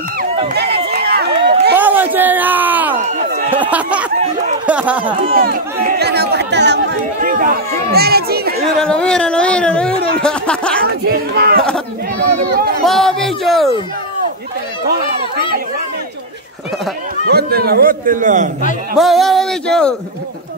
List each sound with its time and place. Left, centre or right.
0.2 s run: right
1.8 s a sound: centre
3.0 s a sound: right
3.7 s speech: centre
5.3 s speech: right
8.8 s speech: centre
10.9 s a man's voice: right
12.8 s speech: centre
17.3 s a man's voice: right
18.9 s speech: centre